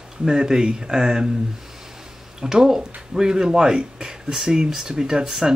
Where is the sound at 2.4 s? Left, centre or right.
Centre.